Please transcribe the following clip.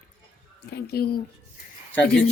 Thank you.